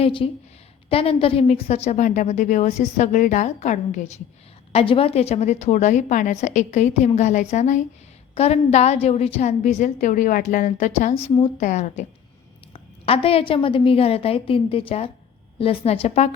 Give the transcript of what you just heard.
घ्यायची. त्यानंतर ही मिक्सरच्या भांड्यामध्ये व्यवस्थित सगळी डाळ काढून घ्यायची. अजिबात याच्यामध्ये थोडाही पाण्याचा एकही थेंब घालायचा नाही, कारण डाळ जेवढी छान भिजेल तेवढी वाटल्यानंतर छान स्मूथ तयार होते. आता याच्यामध्ये मी घालत आहे 3 ते 4 लसणाच्या पाकळ्या.